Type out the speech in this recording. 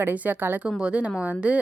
கடைசியாக கலக்கும்போது நம்ம வந்து